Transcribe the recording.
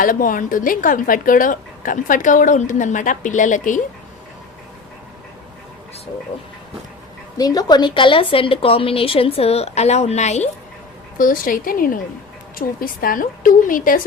బాగుంటుంది, కంఫర్ట్గా కూడా ఉంటుందన్నమాట పిల్లలకి. సో దీంట్లో కొన్ని colours and combinations అలా ఉన్నాయి. ఫస్ట్ అయితే నేను చూపిస్తాను. 2 మీటర్స్.